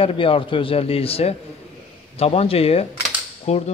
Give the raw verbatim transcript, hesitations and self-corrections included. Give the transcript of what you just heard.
Bir artı özelliği ise tabancayı kurduğunuz